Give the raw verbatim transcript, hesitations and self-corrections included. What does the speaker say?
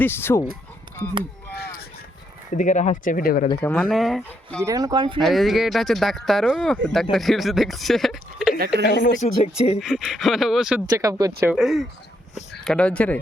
দৃশ্য। এদিকে এরা হাসছে ভিডিও করে দেখে, মানে যেটা কোনো কনফিডেন্স। আর এদিকে এটা হচ্ছে ডাক্তারও, ডাক্তার রিলস দেখছে, ওষুধ দেখছে, মানে ওষুধ চেক আপ করছে। কাটা হচ্ছে রে।